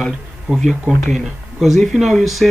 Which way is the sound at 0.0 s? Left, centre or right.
Centre.